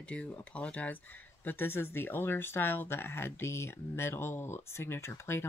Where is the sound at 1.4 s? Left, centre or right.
Left.